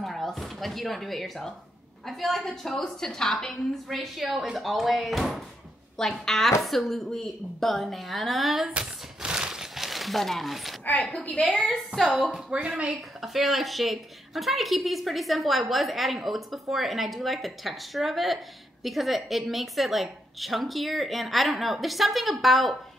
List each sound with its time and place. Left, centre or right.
0.0 s drawer open or close: centre
2.0 s a woman's voice: centre
8.7 s crumpling: centre
11.1 s a woman's voice: centre
11.5 s a woman's voice: centre
13.2 s a woman's voice: centre